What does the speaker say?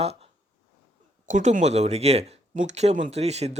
ಕುಟುಂಬದವರಿಗೆ ಮುಖ್ಯಮಂತ್ರಿ ಸಿದ್ದ.